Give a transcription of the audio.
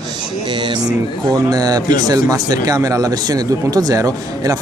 Con Pixel Master Camera alla versione 2.0 e la.